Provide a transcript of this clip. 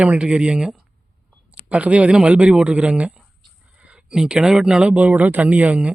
பண்ணிட்டு இருக்க ஏரியாங்க. பக்கத்துலேயே பார்த்தீங்கன்னா மல்பெரி போட்டிருக்குறாங்க. நீங்கள் கிணறு வெட்டினாலும் போர் போட்டாலும் தண்ணி ஆகுங்க.